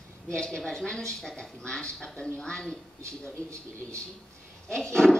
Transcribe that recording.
Διασκευασμένος στα Καθημάς από τον Ιωάννη Ισιδωρίδη Σκυλίση, έχει